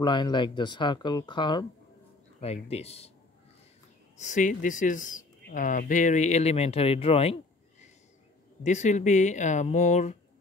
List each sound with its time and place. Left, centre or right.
0.0 s speech: centre
4.2 s speech: left
8.6 s speech: left